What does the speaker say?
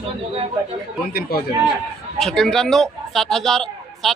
2-3 पावते. शेतकरी मित्रांनो, 7000. 7.